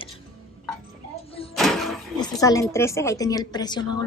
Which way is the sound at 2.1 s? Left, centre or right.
Centre.